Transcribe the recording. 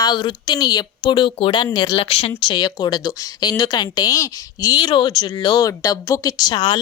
ఆ వృత్తిని ఎప్పుడూ కూడా నిర్లక్ష్యం చేయకూడదు. ఎందుకంటే ఈ రోజుల్లో డబ్బుకి చాలా.